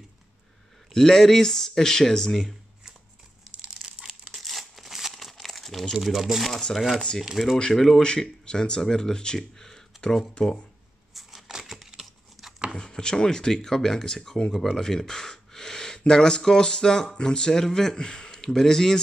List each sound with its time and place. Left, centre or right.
0.9 s speech: centre
4.3 s crumpling: centre
5.9 s speech: centre
8.0 s speech: left
11.6 s a sound: centre
12.0 s crumpling: centre
12.7 s speech: centre
14.5 s gasp: centre
16.1 s speech: centre